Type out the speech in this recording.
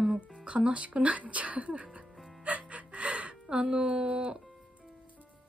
悲しくなっちゃう。